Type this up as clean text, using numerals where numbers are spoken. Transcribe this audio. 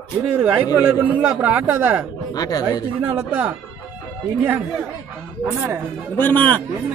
இரு இரு, ஐப்ரோல இருக்கணும்ல, அப்புறம் ஆட்டாத. ஆட்டாத. வயிற்றுனா அவ்வளோதான். இனியா அண்ணாரே. பாருமா. என்ன?